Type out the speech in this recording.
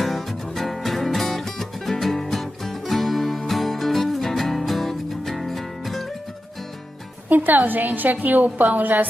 Então, gente, aqui o pão já